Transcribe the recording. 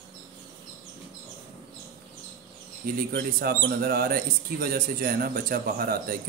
ये लिक्विड हिस्सा आपको नज़र आ रहा है, इसकी वजह से जो है ना बच्चा बाहर आता है।